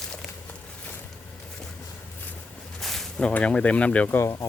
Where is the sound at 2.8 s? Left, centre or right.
Centre.